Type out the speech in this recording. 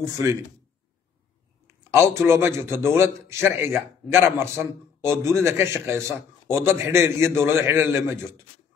Fulini. Outlaw ma jirto. Dowlad sharciga garab marsan oo dunida ka shaqeysa oo dad xidheer iyo dowlado xidheer le ma jirto.